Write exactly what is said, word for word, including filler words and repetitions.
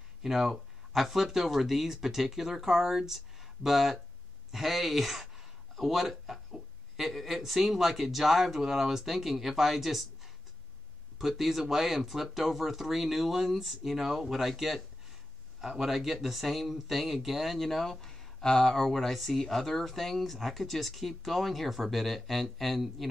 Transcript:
You know, I flipped over these particular cards, but hey, what it, it seemed like it jived with what I was thinking. If I just put these away and flipped over three new ones, you know, would I get, uh, would I get the same thing again, you know? Uh, or would I see other things? I could just keep going here for a bit and, and you